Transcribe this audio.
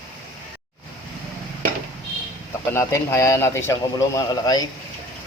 Takpan natin, hayaan natin siyang kumulo, mga kalakay.